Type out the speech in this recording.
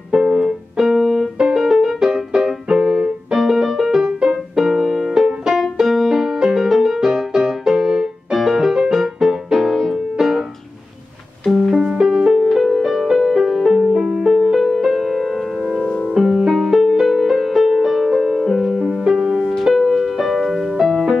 (no speech)